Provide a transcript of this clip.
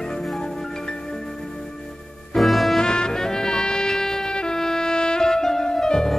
(no speech)